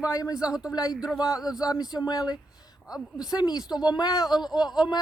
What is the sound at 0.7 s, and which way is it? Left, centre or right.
Speech, left.